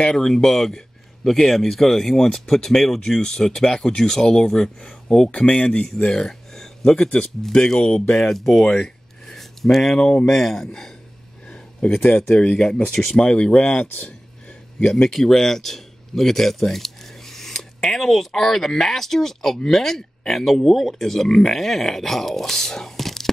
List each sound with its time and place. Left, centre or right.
0.0 s speech: centre
8.6 s a sound: centre
10.2 s speech: centre
11.8 s speech: left
14.9 s speech: centre